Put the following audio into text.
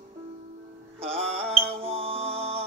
I